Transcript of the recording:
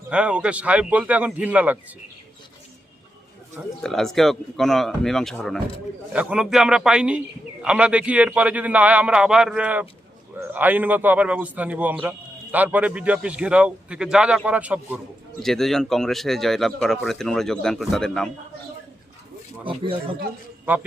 হ্যাঁ, ওকে সাহেব বলতে এখন ঘৃণা লাগছে। তাহলে আজকেও কোনো মীমাংসা হলো না? এখন অবধি আমরা পাইনি। আমরা দেখি এরপরে যদি না হয় আমরা আবার আইনগত আবার ব্যবস্থা নিব আমরা। তারপরে বিডিও অফিস ঘেরাও থেকে যা যা করার সব করব। যে দুজন কংগ্রেসে জয়লাভ করার পরে তৃণমূলে যোগদান করে তাদের নাম? পাপি।